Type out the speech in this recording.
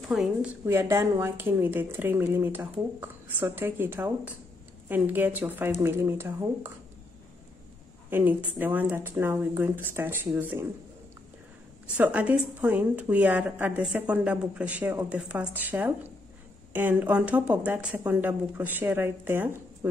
Point, we are done working with the 3 millimeter hook, so take it out and get your 5 millimeter hook, and it's the one that now we're going to start using. So at this point, we are at the second double crochet of the first shell, and on top of that second double crochet right there,